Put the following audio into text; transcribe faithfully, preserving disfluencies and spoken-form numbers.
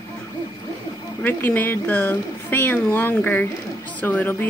Ricky made the fan longer so it'll be